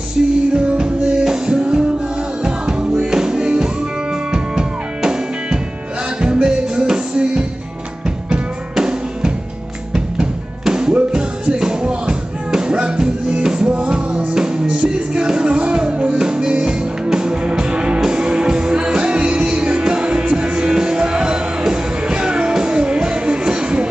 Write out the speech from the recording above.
She'd only come along with me. I can make her see. We're gonna take a walk right through these walls. She's coming home with me. I ain't even gonna touch it at all. Gonna only awake just.